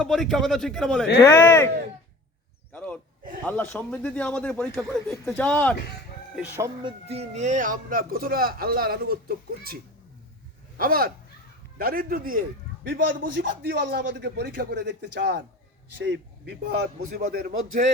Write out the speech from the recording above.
পরীক্ষা, কথা ঠিক কিনা বলে? কারণ আল্লাহ সমৃদ্ধি দিয়ে আমাদের পরীক্ষা করে দেখতে চান, এই সমৃদ্ধি নিয়ে আমরা কতটা আল্লাহর আনুগত্য করছি। আবার দারিদ্র দিয়ে, বিপদ মুসিবত দিয়ে আল্লাহ আমাদেরকে পরীক্ষা করে দেখতে চান, সেই বিপদ মুসিবতের মধ্যে।